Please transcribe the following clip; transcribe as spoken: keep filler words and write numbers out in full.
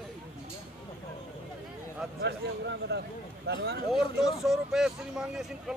अच्छा। और दो सौ रुपए श्री मांगे सिंह।